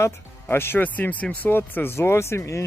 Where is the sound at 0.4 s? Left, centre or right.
Left.